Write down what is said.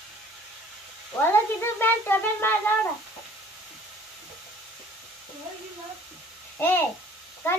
ಒಳಗಿದ್ರ ಮೇಲೆ ಟೊಮೆಟ್ ಮಾಡ ನೋಡ. ಏ.